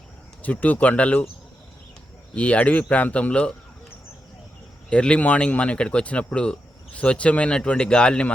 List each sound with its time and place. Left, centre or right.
0.4 s speech: left
2.3 s speech: centre
4.9 s speech: centre